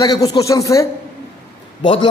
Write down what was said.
के कुछ क्वेश्चन थे, बहुत।